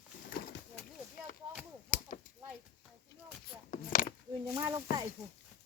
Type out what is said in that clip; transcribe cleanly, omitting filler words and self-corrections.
เดี๋ยวมื้อเดียวสองมื้อเขาก็ไล่ไปที่นอกเสีย อื่นยังมาลงใต้ผู้